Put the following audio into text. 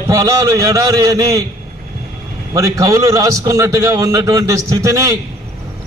పొలాలు ఎడారి అని మరి కవులు రాసుకున్నట్టుగా ఉన్నటువంటి స్థితిని.